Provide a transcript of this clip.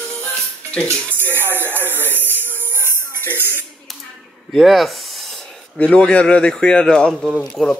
Yes! Vi låg här och redigerade och Anton och kollade.